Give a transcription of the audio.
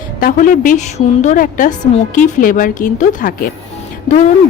তাহলে বেশ সুন্দর একটা স্মোকি ফ্লেভার কিন্তু থাকে। ধরুন।